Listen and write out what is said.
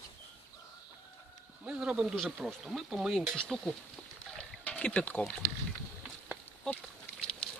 Ми зробимо дуже просто. Ми помиємо цю штуку кипятком. Оп.